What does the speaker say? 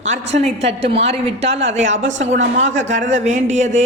அர்ச்சனை தட்டு மாறிவிட்டால் அதை அபசகுணமாக கருத வேண்டியதே.